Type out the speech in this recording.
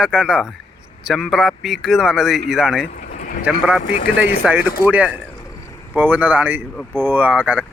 കേട്ടോ, ചെമ്പ്ര പീക്ക് എന്ന് പറഞ്ഞത് ഇതാണ്. ചെമ്പ്ര പീക്കിന്റെ ഈ സൈഡിൽ കൂടി പോകുന്നതാണ്.